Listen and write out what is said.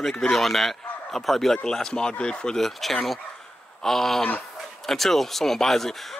Make a video on that. I'll probably be like the last mod vid for the channel until someone buys it.